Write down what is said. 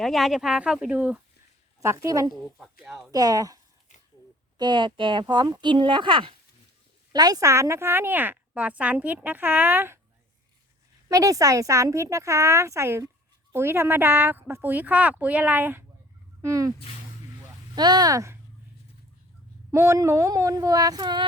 ดี๋ยวยายจะพาเข้าไปดู ฝักที่มัน แก่ แก่แก่พร้อมกินแล้วค่ะ ไร้สารนะคะ เนี่ยปลอดสารพิษนะคะ ไม่ได้ใส่สารพิษนะคะ ใส่ปุ๋ยธรรมดา ปุ๋ยคอกปุ๋ยอะไร เออ มูลหมูมูลวัวค่ะ